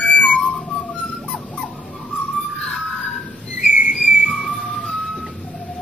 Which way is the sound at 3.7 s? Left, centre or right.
Centre.